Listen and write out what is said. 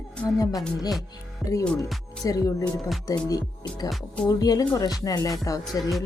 ഞാൻ പറഞ്ഞില്ലേ, ചെറിയ ഉള്ളി ഒരു 10 അല്ലി ഒക്കെ കൂടിയാലും പ്രശ്നമല്ല കേട്ടോ. ചെറിയ ഉള്ളി.